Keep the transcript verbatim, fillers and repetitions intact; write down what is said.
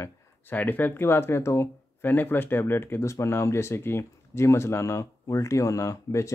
Side effect की बात करें तो फेनेक प्लस टैबलेट के दुष्परिणाम जैसे कि जी मचलाना, उल्टी होना, बेचैन।